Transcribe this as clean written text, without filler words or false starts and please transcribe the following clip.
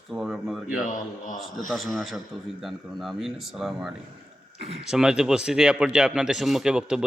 সুস্থভাবে আপনাদেরকে যথাসময়ে আসার তৌফিক দান করুন, আমিন। আসসালামু আলাইকুম। সম্মানিত উপস্থিতি, এ পর্যায়ে আপনাদের সম্মুখে বক্তব্য।